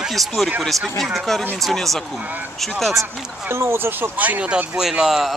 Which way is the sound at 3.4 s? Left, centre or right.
Right.